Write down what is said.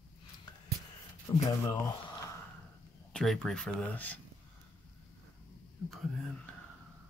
I've got a little drapery for this. Put in.